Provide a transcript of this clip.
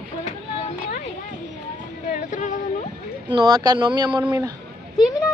Pero el otro lado no. No, acá no, mi amor, mira. Sí, mira.